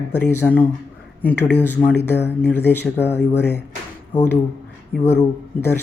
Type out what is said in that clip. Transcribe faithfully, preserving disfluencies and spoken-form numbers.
ಕ್ಯಾಡ್ಬರೀಸನ್ನು introduce ಮಾಡಿದ ನಿರ್ದೇಶಕ ಇವರೇ. ಹೌದು, ಇವರು ದರ್ಶನ್.